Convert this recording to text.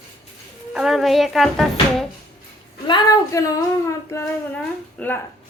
আমার ভাইয়া কান্তাছে। লাড়াও কেন? হাত লাড়াইবো না।